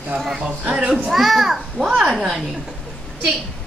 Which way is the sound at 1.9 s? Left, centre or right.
Centre.